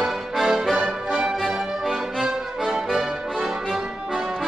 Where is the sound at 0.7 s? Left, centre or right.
Centre.